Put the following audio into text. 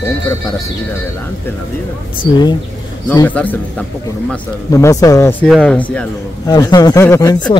Compra para seguir adelante en la vida. Sí. No gastárselo tampoco nomás Nomás hacía lo menso.